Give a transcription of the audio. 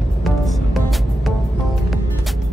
So.